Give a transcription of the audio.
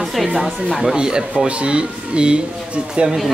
睡着是蛮。无伊下晡时，伊一点彼阵。